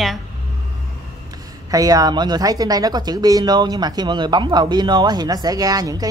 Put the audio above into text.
Thì mọi người thấy trên đây nó có chữ piano, nhưng mà khi mọi người bấm vào piano á, thì nó sẽ ra những cái.